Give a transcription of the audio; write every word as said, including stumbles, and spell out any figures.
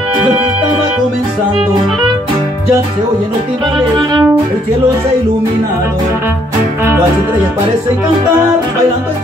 La fiesta va comenzando, ya se oyen los timbales, el cielo se ha iluminado. Las estrellas parecen cantar, bailando.